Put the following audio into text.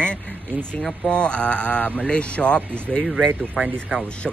In Singapore, Malay shop, it's very rare to find this kind of shop.